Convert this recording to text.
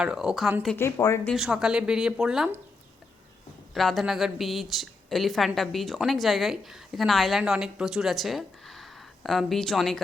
আর ওখান থেকেই পরের দিন সকালে বেরিয়ে পড়লাম রাধানগর বিচ, এলিফ্যান্টা বিচ, অনেক জায়গায়। এখানে আইল্যান্ড অনেক প্রচুর আছে, বিচ অনেক।